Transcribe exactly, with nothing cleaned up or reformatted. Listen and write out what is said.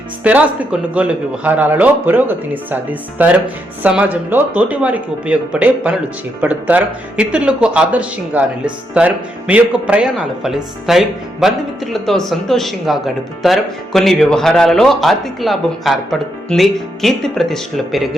స్థిరాస్తి కొనుగోలు వ్యవహారాలలో పురోగతిని సాధిస్తారు. సమాజంలో తోటివారికి ఉపయోగపడే పనులు చేపడతారు. ఇతరులకు ఆదర్శంగా నిలుస్తారు. మీ యొక్క ప్రయాణాలు ఫలిస్తాయి. బంధుమిత్రులతో సంతోషంగా గడుపుతారు. కొన్ని వ్యవహారాలలో ఆర్థిక లాభం ఏర్పడుతుంది. కీర్తి ప్రతిష్టలు పెరుగు.